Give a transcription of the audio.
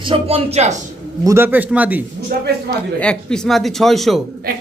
850। Budapest মাদি। Budapest মাদি ভাই। এক পিস মাদি 600। এক।